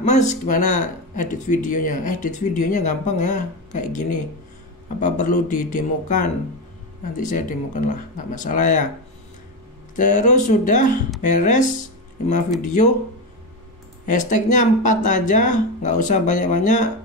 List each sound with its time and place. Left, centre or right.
0.0 s speech: centre
5.0 s speech: left
9.9 s speech: left
14.0 s speech: left